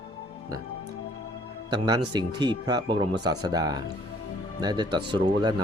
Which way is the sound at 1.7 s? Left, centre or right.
Centre.